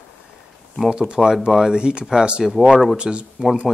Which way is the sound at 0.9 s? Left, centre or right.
Centre.